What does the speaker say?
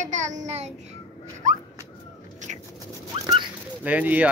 ले जी, ये।